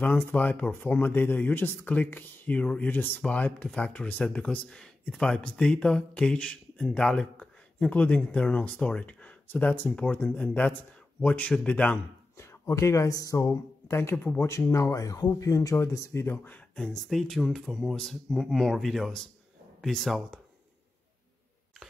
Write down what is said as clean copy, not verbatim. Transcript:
Advanced wipe or format data, you just click here, you just swipe to factory reset, because it wipes data, cache and Dalvik, including internal storage. So that's important, and that's what should be done. Okay guys, so thank you for watching now. I hope you enjoyed this video and stay tuned for more videos. Peace out.